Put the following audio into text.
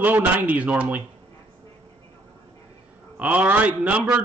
Low 90s normally. All right, number